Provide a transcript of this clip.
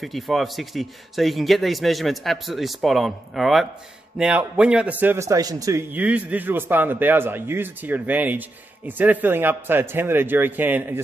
55, 60. So you can get these measurements absolutely spot on, all right? Now, when you're at the service station too, use the digital display on the Bowser. Use it to your advantage. Instead of filling up, say, a 10-litre jerry can and just